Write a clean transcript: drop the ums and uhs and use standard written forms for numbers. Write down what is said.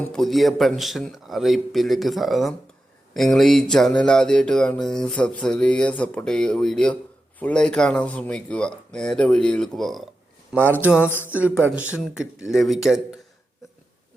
പുതിയ പെൻഷൻ അറിയിപ്പിലേക്ക് സ്വാഗതം. നിങ്ങൾ ഈ ചാനൽ ആദ്യമായിട്ട് കാണുന്നത് സബ്സ്ക്രൈബ് ചെയ്യുക, സപ്പോർട്ട് ചെയ്യുക, വീഡിയോ ഫുള്ളായി കാണാൻ ശ്രമിക്കുക. നേരെ വീഡിയോയിലേക്ക് പോകാം. മാർച്ച് മാസത്തിൽ പെൻഷൻ ലഭിക്കാൻ.